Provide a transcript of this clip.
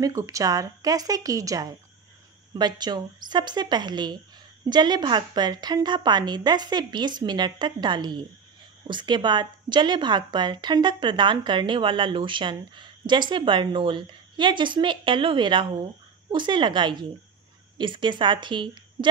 उपचार कैसे की जाए? बच्चों, सबसे पहले जले भाग पर ठंडा पानी 10 से 20 मिनट तक डालिए। उसके बाद जले भाग पर ठंडक प्रदान करने वाला लोशन जैसे बर्नोल या जिसमें एलोवेरा हो उसे लगाइए। इसके साथ ही।